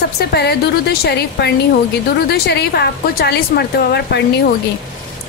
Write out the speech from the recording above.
सबसे पहले दुरूद शरीफ पढ़नी होगी। दुरूद शरीफ आपको 40 मरतबा बार पढ़नी होगी।